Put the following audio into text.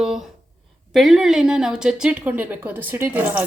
ಬೆಳ್ಳುಳ್ಳಿನ ನಾವು ಜಜ್ಜಿಟ್ಕೊಂಡಿರಬೇಕು, ಅದು ಸಿಡಿದಿರೋ ಹಾಗೆ.